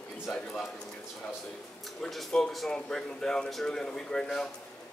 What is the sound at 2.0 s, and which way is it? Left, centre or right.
A man's voice, centre.